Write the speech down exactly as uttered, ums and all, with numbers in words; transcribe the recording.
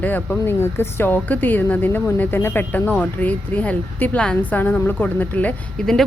അപ്പം നിങ്ങൾക്ക് സ്റ്റോക്ക് തീരുന്നതിന്റെ മുന്നേ തന്നെ പെട്ടെന്ന് ഓർഡർ ചെയ്യുക. ഇത്രയും ഹെൽത്തി പ്ലാന്റ്സ് ആണ് നമ്മൾ കൊടുത്തിട്ടുള്ളത്. ഇതിന്റെ.